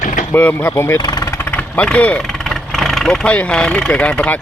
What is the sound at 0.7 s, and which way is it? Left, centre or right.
Speech, left.